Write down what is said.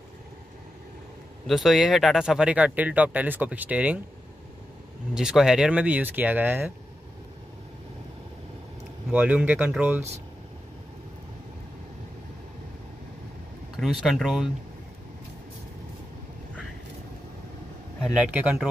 दोस्तों ये है टाटा सफारी का tilt top telescopic steering, जिसको हैरियर में भी यूज़ किया गया है। वॉल्यूम के controls, cruise control, headlight के कंट्रोल।